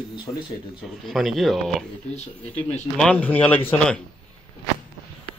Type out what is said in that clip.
চলিছে এইটো চবতে। হয় নেকি? অঁ। এইটো মেচিন। ইমান ধুনীয়া লাগিছে নহয়।